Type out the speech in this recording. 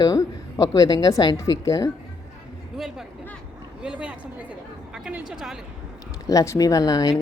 ఒక విధంగా సైంటిఫిక్. నువ్వు వెళ్ళిపో, నువ్వు వెళ్ళిపోయి యాక్సిడెంట్ చేసేది. పక్కన నిల్చో చాలు. లక్ష్మి వాళ్ళ ఆయన.